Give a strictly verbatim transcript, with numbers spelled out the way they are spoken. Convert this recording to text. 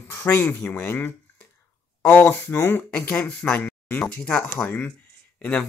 Previewing Arsenal against Man United at home in a